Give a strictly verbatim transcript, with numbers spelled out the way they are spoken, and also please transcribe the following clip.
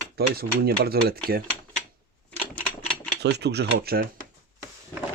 To jest ogólnie bardzo letkie. Coś tu grzechocze.